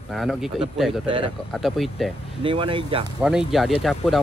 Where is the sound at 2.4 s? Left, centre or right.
Centre.